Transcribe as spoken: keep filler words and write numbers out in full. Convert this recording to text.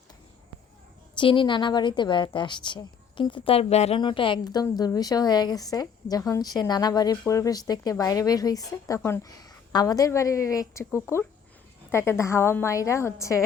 চিনি নানা বাড়িতে বেড়াতে আসছে, কিন্তু তার বেড়ানোটা একদম দুর্বিষহ হয়ে গেছে। যখন সে নানা বাড়ির পরিবেশ দেখতে বাইরে বের হয়েছে, তখন আমাদের বাড়ির একটি কুকুর তাকে ধাওয়া মাইরা হচ্ছে।